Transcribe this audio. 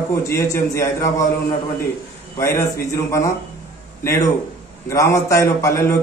GHMC హైదరాబాద్లో ఉన్నటువంటి virus విజృంభణ నేడు గ్రామ స్థాయిలో పల్లెల్లోకి.